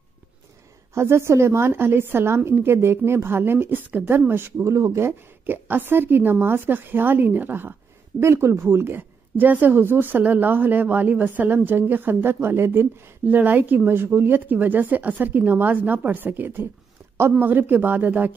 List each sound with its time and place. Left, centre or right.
0.9 s a woman's voice: right
4.6 s speech: right
5.5 s a woman's voice: right
8.2 s a woman's voice: right